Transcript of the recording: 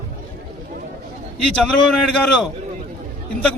ఈ చంద్రబాబు నాయుడు గారు ఇంతకు